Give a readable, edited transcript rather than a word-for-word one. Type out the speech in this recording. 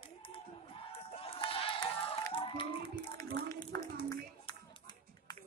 दोनों टीम में बहुत अच्छा तालमेल।